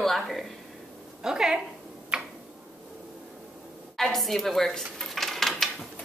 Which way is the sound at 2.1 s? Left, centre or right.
Centre.